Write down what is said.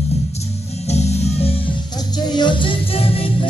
Ka che ióchiti.